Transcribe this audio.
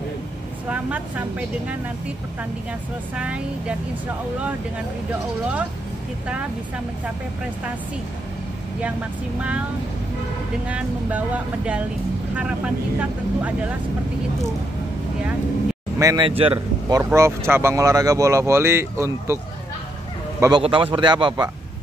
Selamat sampai dengan nanti pertandingan selesai dan insya Allah dengan ridho Allah kita bisa mencapai prestasi yang maksimal dengan membawa medali. Harapan kita tentu adalah seperti itu, ya. Manajer Porprov cabang olahraga bola voli untuk babak utama seperti apa, Pak?